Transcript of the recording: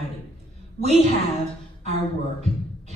We have our work.